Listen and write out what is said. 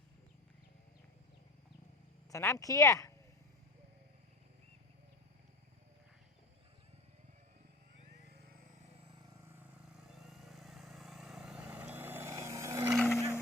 สนามเคลียร์